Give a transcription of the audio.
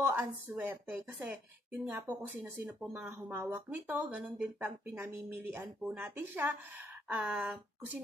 Ang swerte. Kasi yun nga po kung sino-sino po mga humawak nito, ganun din pag pinamimilian po natin siya, kung sino